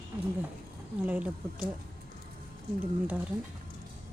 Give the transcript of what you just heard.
பாருங்க, மலையில் பூத்த இந்த மந்தாரம்.